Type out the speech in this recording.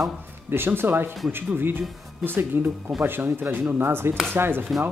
Deixando seu like, curtindo o vídeo, nos seguindo, compartilhando e interagindo nas redes sociais. Afinal,